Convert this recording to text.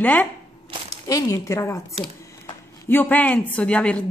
E niente ragazze, io penso di aver